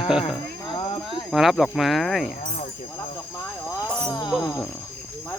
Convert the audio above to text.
มารับดอกไม้ มารับดอกไม้อ๋อ